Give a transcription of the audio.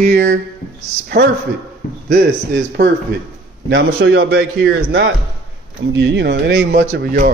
Here, it's perfect. This is perfect. Now I'm gonna show y'all back here. It's not, I'm gonna give you know, it ain't much of a yard.